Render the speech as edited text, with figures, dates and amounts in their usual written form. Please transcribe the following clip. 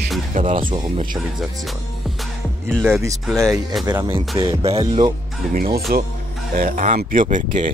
Circa dalla sua commercializzazione. Il display è veramente bello, luminoso, ampio, perché?